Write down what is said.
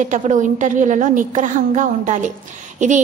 చేసేటప్పుడు ఇంటర్వ్యూలలో నిగ్రహంగా ఉండాలి. ఇది.